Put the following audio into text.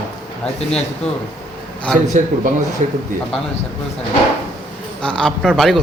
বাড়িতে নিয়ে আসি তো। আর শেরপুর, বাংলাদেশের শেরপুর দিয়ে। বাংলাদেশের শেরপুরে স্যার। আপনার বাড়ি কোথায়?